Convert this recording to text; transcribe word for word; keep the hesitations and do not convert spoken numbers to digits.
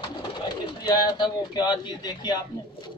मैं किस लिए आया था, वो क्या चीज़ देखी आपने?